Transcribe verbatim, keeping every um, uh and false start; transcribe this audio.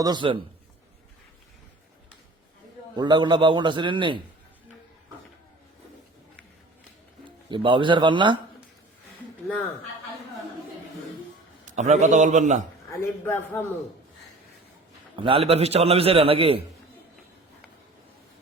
ধরছেন? উল্টা গুল্টা বাবুটা ছিলেননি? এই বাবা বিচার পান না? না। আপনার কথা বলবেন না। আলিফ বা ফামু। আপনি আলিবার ফিসটা পান না বিচারে নাকি?